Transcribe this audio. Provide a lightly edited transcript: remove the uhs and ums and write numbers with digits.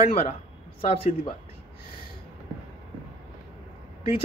मरा, साफ सीधी बात थी।